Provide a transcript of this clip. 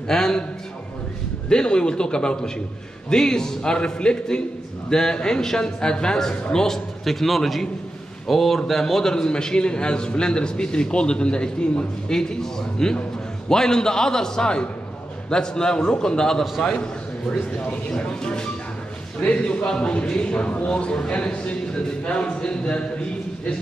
And then we will talk about machine. These are reflecting the ancient advanced lost technology, or the modern machining as Flinders Petrie called it in the 1880s. While on the other side, let's now look on the other side. Where is the dating come from? Radiocarbon dating for organic things that they found in the prehistory.